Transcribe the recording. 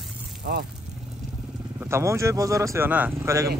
آه. تمام جای بازار است یا نه؟ فقط یک